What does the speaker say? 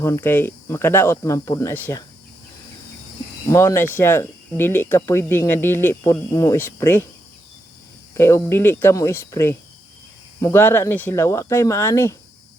Kay makadaot man pud na siya. Mao na siya, dili ka pwede nga dili pud mo spray. Kay og dili ka mo spray, mugara ni sila, wa kay maani.